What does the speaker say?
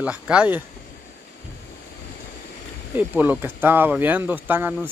Las calles. Y por lo que estaba viendo, están anunciando.